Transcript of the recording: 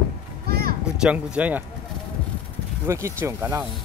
ぐちゃんぐちゃんや。植木っちゅうんかな。